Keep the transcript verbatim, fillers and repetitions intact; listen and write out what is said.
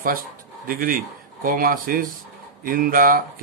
First degree, comma, since in the.